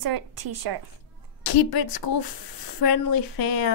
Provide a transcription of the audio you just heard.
T-shirt. Keep it school friendly, fam.